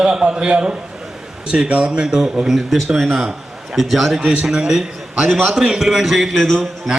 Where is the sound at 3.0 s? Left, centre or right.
Centre.